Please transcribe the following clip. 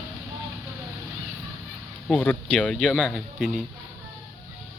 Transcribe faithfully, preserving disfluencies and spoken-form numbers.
โอ้รถเกี่ยวเยอะมากเลยปีนี้